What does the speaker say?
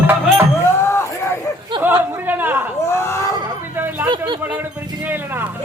ஓ முருகனா, தப்பி தவறி லாக்டவுன் போனா கூட பிரச்சனையே இல்லைண்ணா.